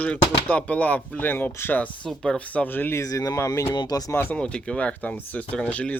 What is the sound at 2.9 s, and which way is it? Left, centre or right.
Speech, left.